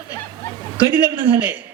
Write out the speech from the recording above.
कधी लग्न झालंय?